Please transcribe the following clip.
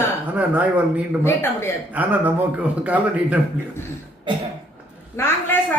ஆனால் நாய் வால் நீண்டுமா? நீட்ட முடியாது. ஆனால் நம்ம காலை நீட்ட முடியும். நாங்களே.